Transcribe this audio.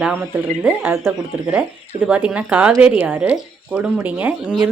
கிராமத்திலிருந்து அதை கொடுத்துருக்குறேன். இது பார்த்திங்கன்னா காவேரி ஆறு கொடுமுடிங்க. இங்கிருந்து.